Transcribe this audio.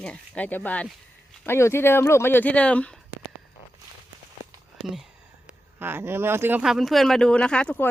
เนี่ยใกล้จะบาน มาอยู่ที่เดิมลูกมาอยู่ที่เดิม นี่ ค่ะเดี๋ยวแม่ออนถึงก็พาเพื่อนๆมาดูนะคะ ทุกคน